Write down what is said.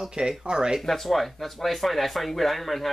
Okay, all right. That's why. That's what I find. I find weird. Iron Man